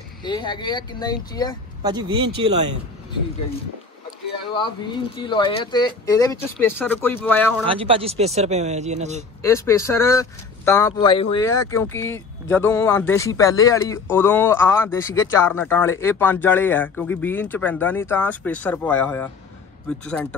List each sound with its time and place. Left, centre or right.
0.2 s speech: centre
1.8 s speech: centre
4.6 s speech: centre
7.6 s speech: centre
9.4 s speech: centre